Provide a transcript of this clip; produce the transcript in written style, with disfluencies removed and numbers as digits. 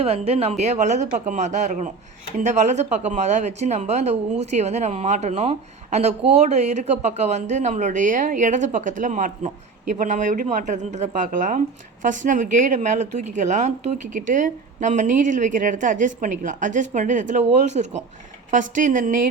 வந்து நம்ம வலது பக்கமாக தான் இருக்கணும். இந்த வலது பக்கமாக தான் வச்சு நம்ம அந்த ஊசியை வந்து நம்ம மாட்டணும். அந்த கோடு இருக்க பக்கம் வந்து நம்மளுடைய இடது பக்கத்தில் மாட்டணும். இப்போ நம்ம எப்படி மாட்டுறதுன்றதை பார்க்கலாம். ஃபஸ்ட்டு நம்ம கைடை மேலே தூக்கிக்கலாம். தூக்கிக்கிட்டு நம்ம நீடில் வைக்கிற இடத்த அட்ஜஸ்ட் பண்ணிக்கலாம். அட்ஜஸ்ட் பண்ணிட்டு இந்த இடத்துல ஹோல்ஸ் இருக்கும். ஃபஸ்ட்டு இந்த